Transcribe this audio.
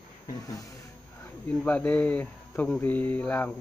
In 3D thùng thì làm.